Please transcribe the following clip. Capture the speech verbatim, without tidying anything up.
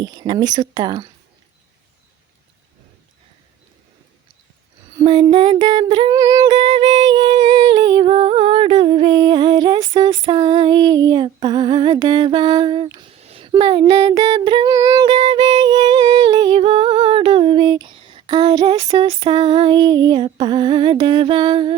ನಮಿಸುತ್ತಾ, ಮನದ ಭೃಂಗವೇ ಎಲ್ಲಿ ಓಡುವೆ ಅರಸು ಸಾಯಿಯ ಪಾದವ, ಮನದ ಭೃಂಗವೇ ಎಲ್ಲಿ ಓಡುವೆ ಅರಸು ಸಾಯಿಯ ಪಾದವ.